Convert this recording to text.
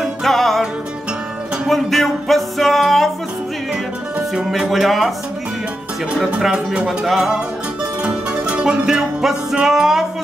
Cantar. Quando eu passava, sorria, o seu meio olhar seguia, sempre atrás do meu andar. Quando eu passava,